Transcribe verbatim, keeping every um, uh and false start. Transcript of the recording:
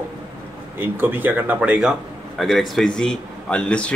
इनको भी क्या करना पड़ेगा, अगर एक्सवाईजी अनलिस्टेड।